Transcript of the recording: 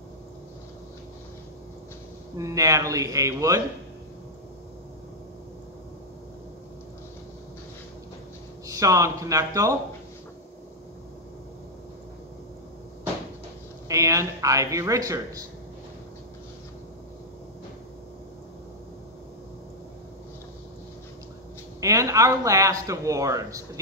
Natalie Haywood, Sean Knechtel, and Ivy Richards. And our last awards.